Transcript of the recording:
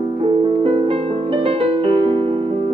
(no speech)